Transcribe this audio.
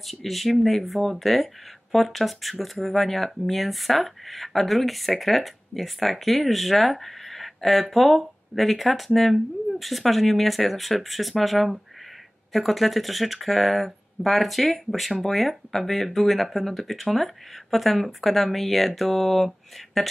Zimnej wody podczas przygotowywania mięsa. A drugi sekret jest taki, że po delikatnym przysmażeniu mięsa, ja zawsze przysmażam te kotlety troszeczkę bardziej, bo się boję, aby były na pewno dopieczone. Potem wkładamy je do naczynia.